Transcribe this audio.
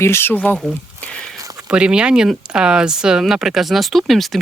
Більшу вагу. В порівнянні наприклад, з наступним, з тим,